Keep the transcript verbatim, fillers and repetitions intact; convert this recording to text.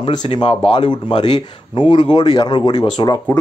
Tamil cinema Bollywood மாதிரி நூறு கோடி இரநூறு கோடி வசூலாக கொடுக்க.